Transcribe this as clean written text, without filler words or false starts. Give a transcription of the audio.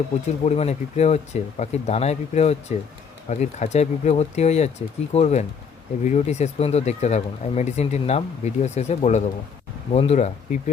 প্রচুর পরিমাণে পিঁপড়ে হচ্ছে, পাখির দানায় পিঁপড়ে হচ্ছে, পাখির খাঁচায় পিঁপড়ে ভর্তি হয়ে যাচ্ছে, কী করবেন? এই ভিডিওটি শেষ পর্যন্ত দেখতে থাকুন। এই মেডিসিনটির নাম ভিডিও শেষে বলে দেবো। বন্ধুরা, পিঁপড়ে।